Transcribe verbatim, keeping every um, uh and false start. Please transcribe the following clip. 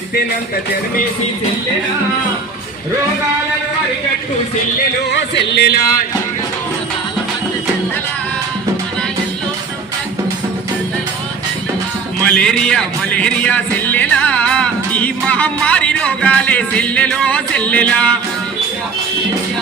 తెనంత జనమేసి చెల్లెలా, రోగాలను అరికట్టు చెల్లెలో చెల్లెలా. మలేరియా మలేరియా సెల్లెలా, ఈ మహమ్మారి రోగాలే సెల్లెలో సెల్లెలా.